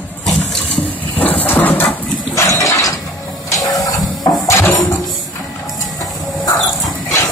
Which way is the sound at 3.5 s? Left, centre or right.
Left.